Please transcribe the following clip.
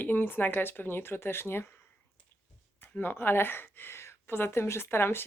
Nic nagrać, pewnie jutro też nie. No, ale poza tym, że staram się.